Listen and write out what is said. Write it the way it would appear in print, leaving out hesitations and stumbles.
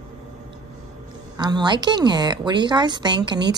I'm liking it. What do you guys think? I need